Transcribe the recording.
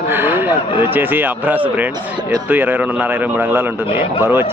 ఇది వచ్చేసి అబ్రాస్ ఫ్రెండ్స్. ఎత్తు 22.5 23 అంగుళాలు ఉంటుంది. బరువు వచ్చేసి.